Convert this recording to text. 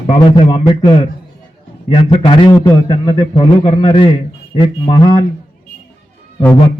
बाबासाहेब आंबेडकर यांचं कार्य होतं, त्यांना ते फॉलो करणारे एक महान वक्ते.